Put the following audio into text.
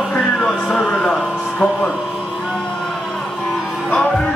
Are you lot so relaxed? Come on. Are you